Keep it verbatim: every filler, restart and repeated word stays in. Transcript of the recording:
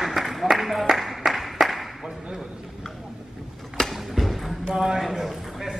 Meine Fresse.